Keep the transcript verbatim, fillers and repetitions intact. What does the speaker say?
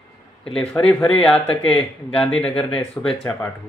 એટલે ફરી ફરી આ તકે ગાંધીનગરને શુભેચ્છા પાઠવું.